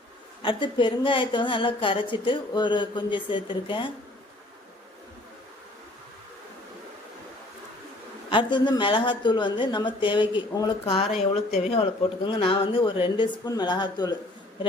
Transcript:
அடுத்து பெருங்காயத்தை வந்து நல்லா கரைச்சிட்டு ஒரு கொஞ்சம் சேர்த்துருக்கேன். அடுத்து வந்து மிளகாத்தூள் வந்து நம்ம தேவைக்கு, உங்களுக்கு காரம் எவ்வளோ தேவையோ அவ்வளோ போட்டுக்கோங்க. நான் வந்து ஒரு 2 ஸ்பூன் மிளகாத்தூள்.